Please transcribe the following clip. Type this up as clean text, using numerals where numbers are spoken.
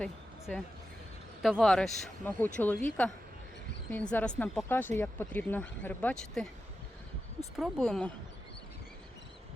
Це товариш мого чоловіка. Він зараз нам покаже, як потрібно рибачити. Ну, спробуємо.